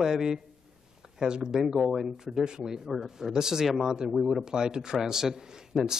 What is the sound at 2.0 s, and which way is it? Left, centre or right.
Speech, centre.